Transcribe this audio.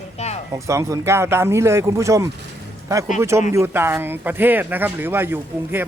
09 6209 ตามนี้เลยคุณผู้ชม ถ้าคุณผู้ชมอยู่ต่างประเทศนะครับ หรือว่าอยู่กรุงเทพ